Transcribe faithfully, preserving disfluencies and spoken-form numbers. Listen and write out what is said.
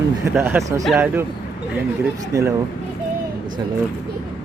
Taas masyado. Ayan, grips nila oh. Dito sa loob.